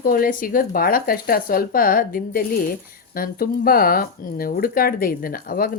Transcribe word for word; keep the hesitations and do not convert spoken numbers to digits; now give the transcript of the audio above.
ಕೋಲೆ ಸಿಗೋದು ಭಾಳ ಕಷ್ಟ. ಸ್ವಲ್ಪ ದಿನದಲ್ಲಿ ನಾನು ತುಂಬ ಹುಡುಕಾಡಿದೆ ಇದನ್ನು. ಅವಾಗ.